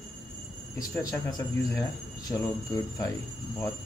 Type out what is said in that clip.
इस पर अच्छा खासा व्यूज़ है, चलो गुड भाई, बहुत।